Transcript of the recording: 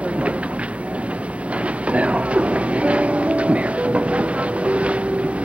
Now, come here.